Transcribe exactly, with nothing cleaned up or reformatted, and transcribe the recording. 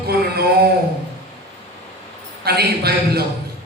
కొనును అని బైబిల్లో ఉంది.